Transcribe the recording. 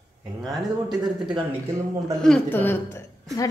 എങ്ങാനിത് പൊട്ടിത്തെറിച്ചിട്ട് കണ്ണിക്കൊന്നും കൊണ്ടല്ലോ. നിർത്ത് നിർത്ത്.